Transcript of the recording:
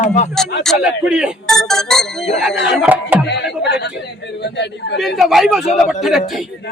சொல்லக்கூடிய இந்த வைவஸ்வத பட்டணத்தை.